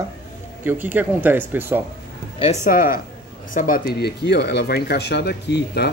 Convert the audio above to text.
Porque o que que acontece, pessoal? Essa bateria aqui, ó, ela vai encaixada aqui, tá?